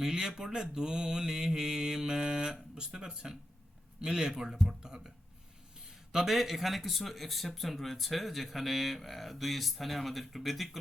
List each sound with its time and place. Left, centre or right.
0.0 s mantra: centre
6.1 s a man's voice: centre